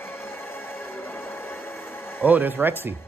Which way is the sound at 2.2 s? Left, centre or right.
Right.